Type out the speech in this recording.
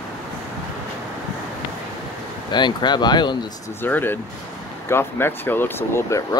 Dang, Crab Island is deserted. Gulf of Mexico looks a little bit rough.